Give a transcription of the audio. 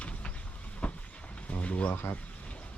ลองดูเอาครับ